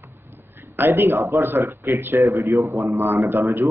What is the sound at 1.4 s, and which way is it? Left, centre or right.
Speech, right.